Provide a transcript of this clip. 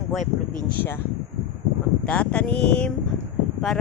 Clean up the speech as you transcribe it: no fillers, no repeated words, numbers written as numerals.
Buhay probinsya. Magtatanim para